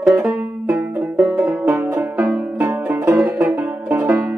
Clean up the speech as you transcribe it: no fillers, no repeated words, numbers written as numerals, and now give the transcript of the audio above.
(no speech)